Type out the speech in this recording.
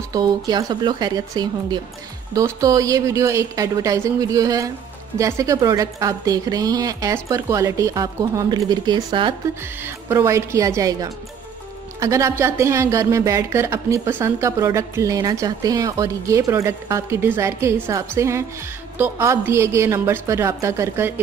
दोस्तों, क्या सब लोग खैरियत से होंगे। दोस्तों, ये वीडियो एक एडवर्टाइजिंग वीडियो है। जैसे कि प्रोडक्ट आप देख रहे हैं, as per quality आपको होम डिलीवरी के साथ प्रोवाइड किया जाएगा। अगर आप चाहते हैं घर में बैठकर अपनी पसंद का प्रोडक्ट लेना चाहते हैं और ये प्रोडक्ट आपकी डिज़ायर के हिसाब से हैं, तो आप दिए गए नंबर्स पर राब्ता कर कर।